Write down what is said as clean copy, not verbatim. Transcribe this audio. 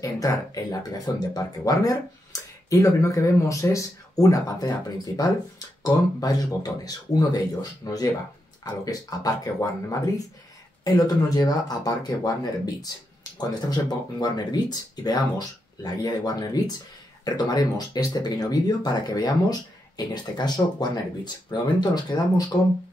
Entrar en la aplicación de Parque Warner y lo primero que vemos es una pantalla principal con varios botones. Uno de ellos nos lleva a lo que es a Parque Warner Madrid, el otro nos lleva a Parque Warner Beach. Cuando estemos en Warner Beach y veamos la guía de Warner Beach, retomaremos este pequeño vídeo para que veamos, en este caso, Warner Beach. Por el momento nos quedamos con